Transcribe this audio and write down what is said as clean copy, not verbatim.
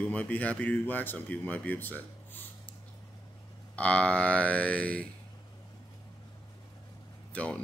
Might be happy to be black. Some people might be upset. I don't.